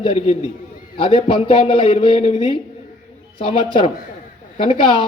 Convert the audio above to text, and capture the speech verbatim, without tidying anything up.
జరిగింది. అదే పంతొమ్మిది వందల ఇరవై ఎనిమిది సంవత్సరం కనుక.